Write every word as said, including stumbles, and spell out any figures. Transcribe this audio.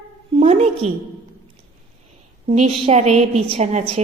মানে কি? নিঃসারে বিছানা ছেড়ে।